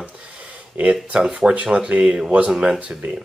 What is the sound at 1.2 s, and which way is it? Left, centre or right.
Speech, right.